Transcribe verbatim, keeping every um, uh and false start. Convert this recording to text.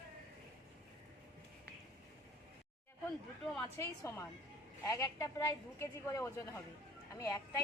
এখন দুটো মাছেই সমান, এক একটা প্রায় দু কেজি করে ওজন হবে। আমি একটাই।